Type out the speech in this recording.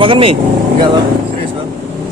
Makan mie? Enggak, Bang, serius, Bang.